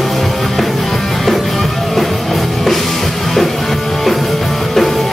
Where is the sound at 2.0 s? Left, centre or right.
Centre.